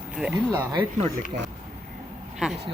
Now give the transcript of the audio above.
ಇಲ್ಲ, ಹೈಟ್ ನೋಡ್ಲಿಕ್ಕೆ. ಹಾಂ.